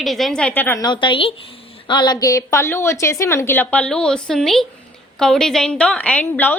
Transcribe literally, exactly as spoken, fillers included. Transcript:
Designs అయితే run అవుతాయి. అలాగే పళ్ళు వచ్చేసి మనకి ఇలా పళ్ళు వస్తుంది కౌ డిజైన్తో. And blouse.